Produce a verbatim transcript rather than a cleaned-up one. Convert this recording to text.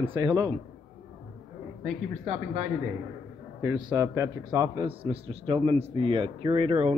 And say hello. Thank you for stopping by today. Here's uh, Patrick's office. Mister Stillman's the uh, curator, owner.